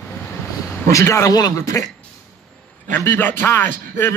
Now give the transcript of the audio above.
But you got to want to repent and be baptized every